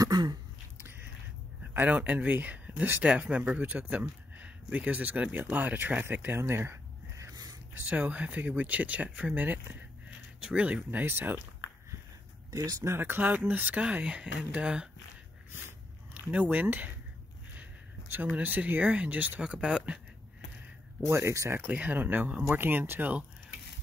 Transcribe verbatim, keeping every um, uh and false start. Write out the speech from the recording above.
I don't envy the staff member who took them because there's gonna be a lot of traffic down there. So I figured we'd chit-chat for a minute. It's really nice out. There's not a cloud in the sky and, uh, no wind. So I'm gonna sit here and just talk about what exactly. I don't know. I'm working until